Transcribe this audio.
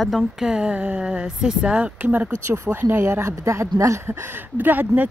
Donc c'est ça، كيما راكم تشوفوا حنايا راه بدا عندنا.